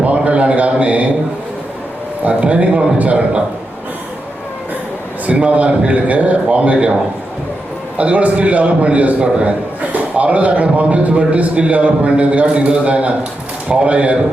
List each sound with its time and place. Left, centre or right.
0.0 s a sound: right
2.2 s a man's voice: right
5.2 s a man's voice: right
7.9 s a man's voice: right